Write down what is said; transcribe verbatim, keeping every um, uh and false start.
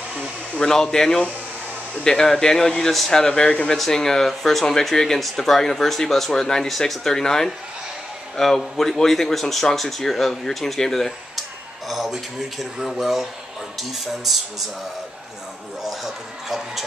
Ronald Daniel. Da- uh, Daniel, you just had a very convincing uh, first home victory against DeVry University by a score of ninety-six to thirty-nine. Uh, what, do, what do you think were some strong suits of your, of your team's game today? Uh, we communicated real well. Our defense was, uh, you know, we were all helping helping each